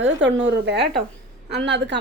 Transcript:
90 രൂപ കേട്ടോ. അന്ന് അത്.